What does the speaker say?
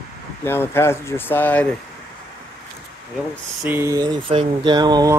Down the passenger side, I don't see anything down along.